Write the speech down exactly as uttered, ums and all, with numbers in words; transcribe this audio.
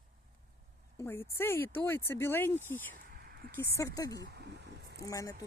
Ой, і це, і той, це біленький, якісь сортові у мене тут.